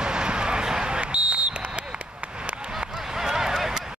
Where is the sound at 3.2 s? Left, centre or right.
Centre.